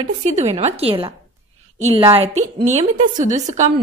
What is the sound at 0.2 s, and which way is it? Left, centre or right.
A woman's voice, right.